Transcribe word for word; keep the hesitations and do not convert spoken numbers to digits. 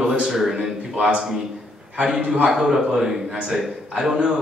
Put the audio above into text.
Elixir, and then people ask me, how do you do hot code uploading? And I say, I don't know.